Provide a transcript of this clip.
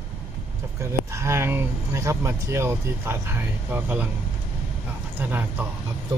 กับการเดินทางนะครับมาเที่ยวที่ตาดไฮก็กำลัง พัฒนาต่อครับตรง